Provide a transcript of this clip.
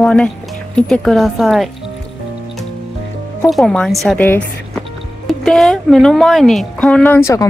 はね、見てください。ほぼ満車です。見て、目の前に観覧車が。